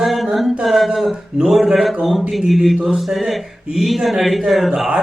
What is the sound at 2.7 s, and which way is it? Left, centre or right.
Speech, centre.